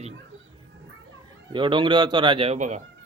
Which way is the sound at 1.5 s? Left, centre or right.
Right.